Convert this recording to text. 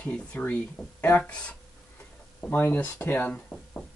23x minus 10.